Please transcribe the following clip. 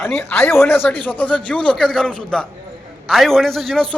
आणि आई होण्यासाठी स्वतःचा जीव धोक्यात घालून सुद्धा आई होण्याचं जिनं.